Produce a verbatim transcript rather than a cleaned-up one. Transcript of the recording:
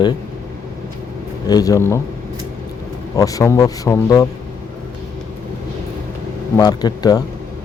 এই জন্য অসম্ভব সুন্দর মার্কেটটা।